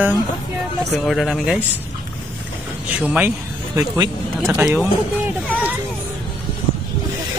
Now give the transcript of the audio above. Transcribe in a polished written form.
Ito yung order namin, guys. Siomai, quick quick, at saka yung